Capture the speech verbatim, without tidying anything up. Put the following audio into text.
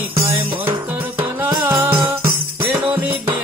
କାଏ ମନ୍ତର କଲା। ଏ ନନି।